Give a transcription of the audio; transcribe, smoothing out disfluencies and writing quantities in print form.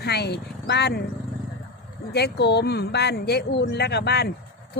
ให้บ้าน ยายกลมบ้านยายอุ่นและก็บ้าน